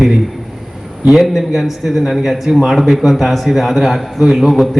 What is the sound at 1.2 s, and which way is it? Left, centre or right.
A man's voice, centre.